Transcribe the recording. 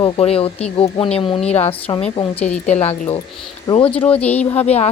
করে অতি গোপনে মুনির আশ্রমে পৌঁছে দিতে লাগলো। রোজ রোজ এইভাবে।